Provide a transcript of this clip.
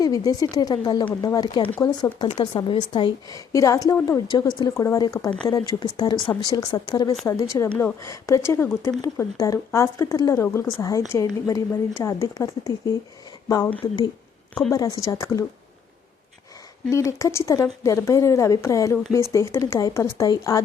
విదేశీ ట్రేడ్ రంగాల్లో ఉన్నవారికి అనుకూల ఫలితాలు సంభవిస్తాయి. ఈ రాశిలో ఉన్న ఉద్యోగస్తులు కూడా వారి యొక్క పనితనాన్ని చూపిస్తారు. సమస్యలకు సత్వరమే స్పందించడంలో ప్రత్యేక గుర్తింపును పొందుతారు. ఆసుపత్రుల్లో రోగులకు సహాయం చేయండి మరియు మరింత ఆర్థిక పరిస్థితికి బాగుంటుంది. కుంభరాశి జాతకులు, నీ నిక్కచ్చితనం, నిర్భయమైన అభిప్రాయాలు మీ స్నేహితుని గాయపరుస్తాయి.